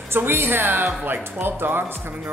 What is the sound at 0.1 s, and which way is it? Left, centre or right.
Speech, right.